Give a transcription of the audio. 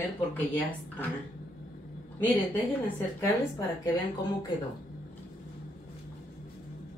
Porque ya está. Miren, dejen acercarles para que vean cómo quedó.